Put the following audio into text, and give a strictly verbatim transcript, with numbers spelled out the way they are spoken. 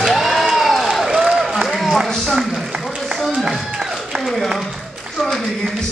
I mean, what a Sunday, what a Sunday. Here we are, driving in.